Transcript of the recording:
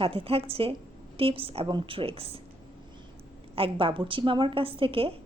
সাথে থাকছে টিপস এবং ট্রিক্স। এক বাবুর্চি মামার কাছ থেকে।